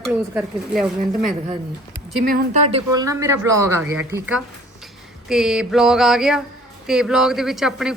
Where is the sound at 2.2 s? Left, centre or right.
Right.